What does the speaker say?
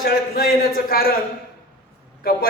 शाळेत न येण्याचं कारण.